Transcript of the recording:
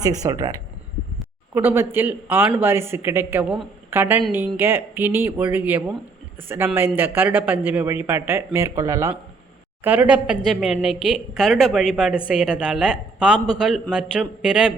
சொல்கிறார். குடும்பத்தில் ஆண் வாரிசு கிடைக்கவும், கடன் நீங்க, பிணி ஒழியவும் நம்ம இந்த கருட பஞ்சமி வழிபாட்டை மேற்கொள்ளலாம். கருட பஞ்சமி அன்னைக்கு கருட வழிபாடு செய்கிறதால பாம்புகள் மற்றும் பிற.